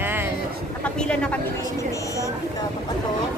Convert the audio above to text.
Ayan. Nakapila na kami ngayon ni Dito, papasok.